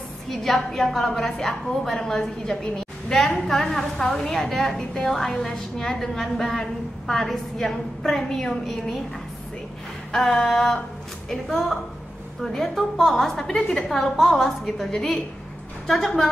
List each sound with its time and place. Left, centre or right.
0.3 s a woman's voice: centre
0.6 s a woman's voice: centre
0.8 s a woman's voice: centre
10.1 s a woman's voice: centre